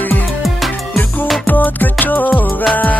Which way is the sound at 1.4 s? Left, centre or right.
Left.